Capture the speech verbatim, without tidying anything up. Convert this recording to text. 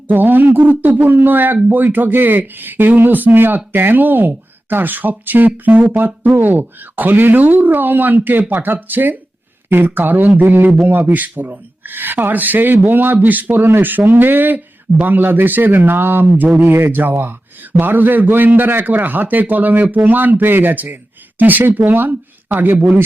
কম গুরুত্বপূর্ণ এক বৈঠকে ইউনুস মিয়া কেন তার সবচেয়ে প্রিয় পাত্র খলিলুর রহমানকে পাঠাচ্ছেন? এর কারণ দিল্লি বোমা বিস্ফোরণ, আর সেই বোমা বিস্ফোরণের সঙ্গে বাংলাদেশের নাম জড়িয়ে যাওয়া। ভারতের গোয়েন্দারা একেবারে হাতে কলমে প্রমাণ পেয়ে গেছেন। কি সেই প্রমাণ? আগে বলি।